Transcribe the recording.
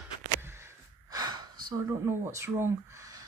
So I don't know what's wrong.